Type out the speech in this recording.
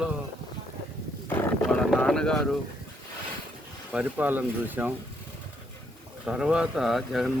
వాళ్ళ నాన్నగారు పరిపాలన చూసాం. తర్వాత జగన్.